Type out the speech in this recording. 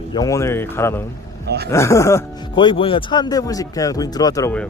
영혼을 갈아 넣은. 거의 보니까 차 한 대분씩 그냥 돈이 들어갔더라고요.